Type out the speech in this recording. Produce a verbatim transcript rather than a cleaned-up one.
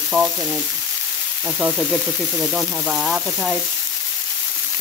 Salt in it. That's also good for people that don't have an appetite.